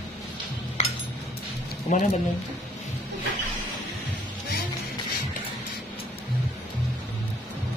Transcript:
Kumana ba nun?